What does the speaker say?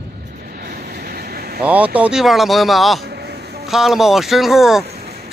好，到地方了，朋友们啊，看了吗？我身后。